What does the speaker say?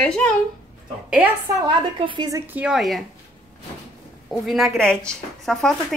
Feijão. Então. É a salada que eu fiz aqui, olha. O vinagrete. Só falta